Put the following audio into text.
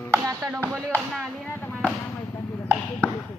मी आता डोंबिवलीवरनं आली ना, तर मला जाम वैताग दिला, पैसे दिले ते.